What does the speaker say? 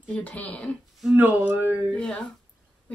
You're tan. No. Yeah.